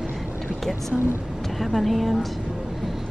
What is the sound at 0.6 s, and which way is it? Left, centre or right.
Speech, centre.